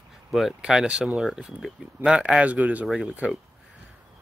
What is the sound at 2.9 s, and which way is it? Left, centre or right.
Speech, centre.